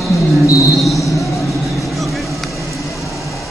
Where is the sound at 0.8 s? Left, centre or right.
Centre.